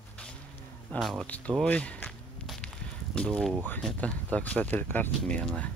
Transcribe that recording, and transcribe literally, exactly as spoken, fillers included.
А вот с той двух. Это, так сказать, рекордсмены.